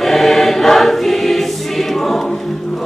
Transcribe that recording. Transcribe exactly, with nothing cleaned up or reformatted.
Dell'Altissimo.